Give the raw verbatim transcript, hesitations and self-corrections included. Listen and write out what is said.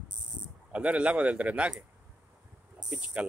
Al ver el agua del drenaje. La pinche.